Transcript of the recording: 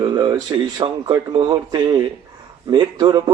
সেই সংকট মুহূর্তে মৃত্যুর।